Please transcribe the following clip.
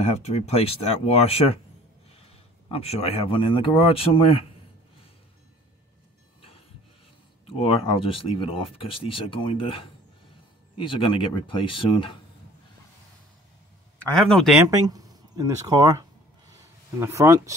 I have to replace that washer. I'm sure I have one in the garage somewhere. Or I'll just leave it off because these are going to get replaced soon. I have no damping in this car in the front.